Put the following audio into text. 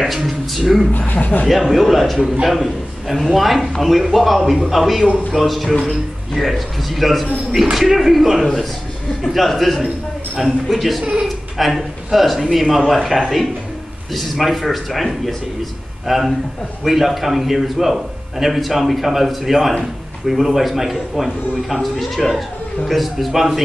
Children too. Yeah, we all like children, don't we? And why? And what are we? Are we all God's children? Yes, because He loves each and every one of us. He does, doesn't He? And personally, me and my wife Kathy, this is my first time, yes it is, we love coming here as well. And every time we come over to the island, we will always make it a point that we come to this church. Because there's one thing.